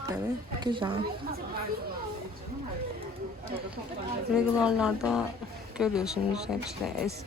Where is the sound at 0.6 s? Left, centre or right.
Centre.